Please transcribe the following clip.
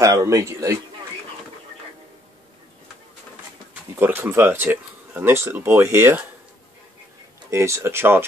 Power immediately, you've got to convert it. And this little boy here is a charge